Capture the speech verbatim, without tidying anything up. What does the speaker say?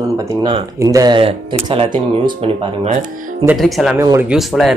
பார்த்தீங்கன்னா இந்த ட்ரிக்ஸ் எல்லாத்தையும் நீங்கள் யூஸ் பண்ணி பாருங்கள். இந்த ட்ரிக்ஸ் எல்லாமே உங்களுக்கு யூஸ்ஃபுல்லாக.